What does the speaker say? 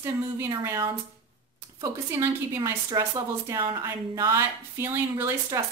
Moving around, focusing on keeping my stress levels down. I'm not feeling really stressed.